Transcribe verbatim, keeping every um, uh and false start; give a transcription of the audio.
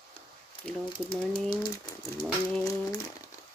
Hello, good morning. Good morning.